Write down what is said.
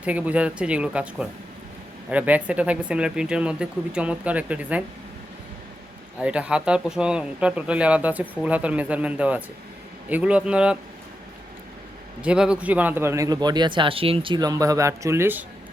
থেকে বোঝা যাচ্ছে যে এগুলো কাজ করা। এটা ব্যাক সাইডটা থাকবে সিমিলার প্রিন্টের মধ্যে, খুবই চমৎকার একটা ডিজাইন। আর এটা হাতার পোষণটা টোটালি আলাদা আছে, ফুল হাতার মেজারমেন্ট দেওয়া আছে। এগুলো আপনারা যেভাবে খুশি বানাতে পারবেন। এগুলো বডি আছে 80 ইঞ্চি, লম্বা হবে 48।